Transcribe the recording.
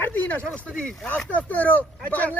আর দিই না সমস্ত দি। আস্তে আস্তে রো। আচ্ছা।